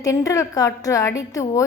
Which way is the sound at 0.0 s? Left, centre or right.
Centre.